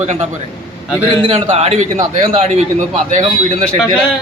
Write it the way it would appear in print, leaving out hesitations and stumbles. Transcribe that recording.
പോയി കണ്ടാ പോരെ? ഇവരെന്തിനാണ് താടി വെക്കുന്നത്? അദ്ദേഹം താടി വെക്കുന്നതും അദ്ദേഹം ഇടുന്ന ഷെഡിലെ.